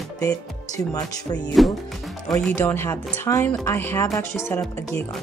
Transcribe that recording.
bit too much for you or you don't have the time, I have actually set up a gig on